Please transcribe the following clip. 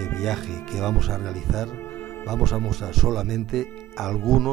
Viaje que vamos a realizar, vamos a mostrar solamente algunos.